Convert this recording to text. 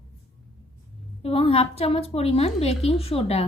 এবং হাফ চামচ পরিমাণ বেকিং সোডা।